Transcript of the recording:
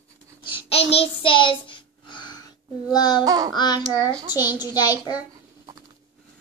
And it says love on her, change your diaper.